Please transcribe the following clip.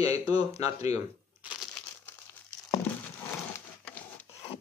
Yaitu natrium.